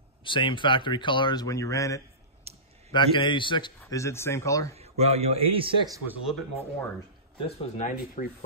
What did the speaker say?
Same factory colors when you ran it back in 86. Is it the same color? Well, you know, 86 was a little bit more orange. This was 93.